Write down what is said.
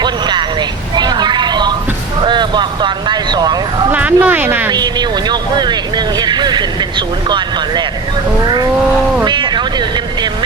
คนกลางเนี่ย เออ บอกตอนบ่าย 2 หลานน้อยน่ะ สี่นิ้วยกมือเลข 1 เฮ็ดมือขึ้นเป็น 0 ก่อนตอนแรก โอ้ แม่เขาถืกเต็มๆ แม